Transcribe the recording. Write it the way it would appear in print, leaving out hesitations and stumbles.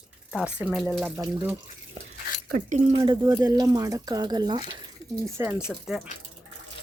ತಾರಸಿ ಮೇಲೆಲ್ಲ ಬಂದು ಕಟ್ಟಿಂಗ್ ಮಾಡೋದು ಅದೆಲ್ಲ ಮಾಡೋಕ್ಕಾಗಲ್ಲ, ಹಿಂಸೆ ಅನಿಸುತ್ತೆ.